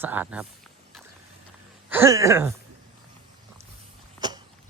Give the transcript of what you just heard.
สะอาดนะครับ